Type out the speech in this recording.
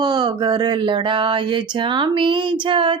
વગર લડાઈ જામી જતી.